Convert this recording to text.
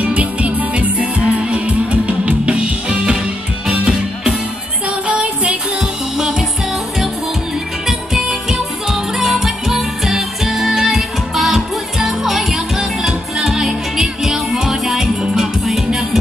ไม่ติดไม่สาย สาวน้อยใจกล้าต้องมาเป็นสาวรำวงตั้งแต่คิ้วกองเรามันคงจากใจ ปากพูดจาขออย่ามากลำกลายนิดเดียวพอได้อย่ามากไปนะ